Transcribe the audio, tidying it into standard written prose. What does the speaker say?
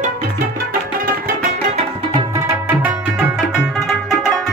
(no speech)